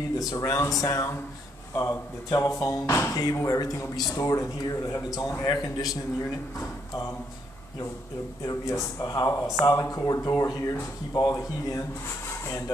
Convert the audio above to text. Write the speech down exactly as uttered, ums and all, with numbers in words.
The surround sound, uh, the telephone, the cable, everything will be stored in here. It'll have its own air conditioning unit. Um, you know, it'll, it'll be a, a, a solid core door here to keep all the heat in. And